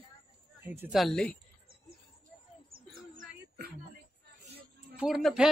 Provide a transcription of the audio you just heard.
इथे चाललंय पूर्ण.